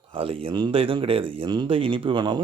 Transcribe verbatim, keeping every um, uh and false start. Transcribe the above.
அதில் எந்த இதுவும் கிடையாது. எந்த இனிப்பு வேணாலும்.